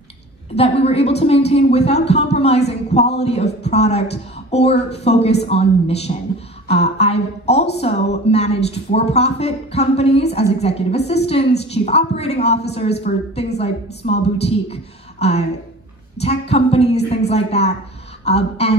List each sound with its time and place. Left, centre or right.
0.6 s a woman's voice: left